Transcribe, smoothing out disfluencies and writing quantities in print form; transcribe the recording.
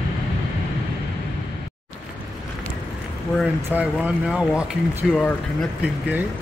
We're in Taiwan now, walking to our connecting gate.